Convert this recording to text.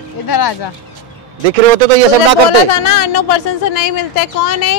इधर आ जा। दिख रहे होते तो ये सब ना करते। था ना अननोन पर्सन से नहीं मिलते। कौन है?